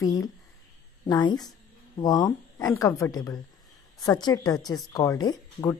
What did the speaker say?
Feel nice, warm and comfortable. Such a touch is called a good